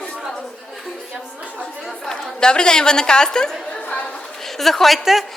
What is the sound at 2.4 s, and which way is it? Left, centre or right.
A woman's voice, centre.